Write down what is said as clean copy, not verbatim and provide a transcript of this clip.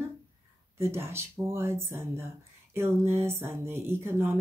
The dashboards and the illness and the economic.